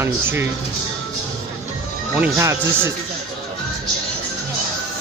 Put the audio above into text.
你去模拟它的姿势。